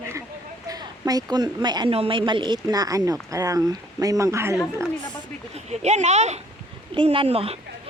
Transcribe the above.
May maliit na ano, parang may mga hollow blocks. Yan oh. Tingnan mo.